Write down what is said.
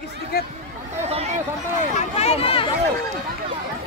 Sedikit. Santai, santai, santai. Masih jauh.